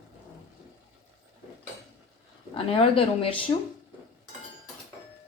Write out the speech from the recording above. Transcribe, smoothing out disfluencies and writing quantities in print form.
અને હળદર ઉમેરશું.